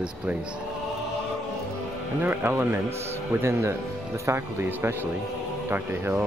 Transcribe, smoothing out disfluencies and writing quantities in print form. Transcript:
This place. And there are elements within the faculty, especially Dr. Hill.